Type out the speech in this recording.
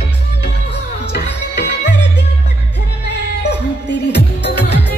जान मैं भर दूं पत्थर में। तेरी।